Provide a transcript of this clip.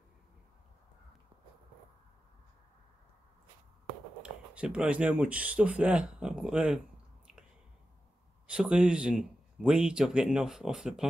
Surprised how much stuff there. I've got suckers and weeds I'm getting off the plant.